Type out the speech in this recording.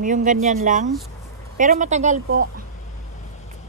Yung ganyan lang. Pero matagal po.